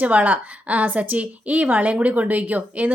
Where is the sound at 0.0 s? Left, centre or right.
Right.